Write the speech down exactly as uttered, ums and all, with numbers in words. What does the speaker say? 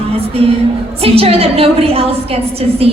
It's the picture that nobody else gets to see.